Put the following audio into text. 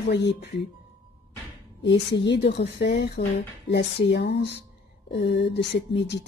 Voyez plus. Et essayez de refaire la séance de cette méditation.